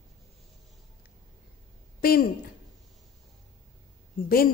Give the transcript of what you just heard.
Pin, bin.